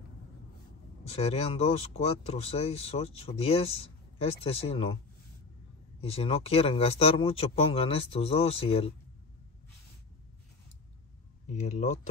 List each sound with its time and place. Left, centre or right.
1.1 s a man's voice: centre
5.9 s a man's voice: centre
11.4 s a man's voice: left